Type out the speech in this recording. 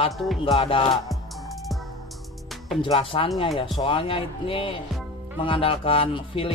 Batu nggak ada penjelasannya ya, soalnya ini mengandalkan feeling.